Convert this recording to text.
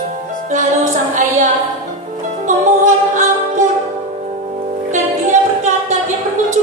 Lalu sang ayah memohon ampun dan dia berkata, dia menunjukkan.